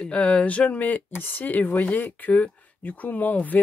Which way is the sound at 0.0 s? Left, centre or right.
Left.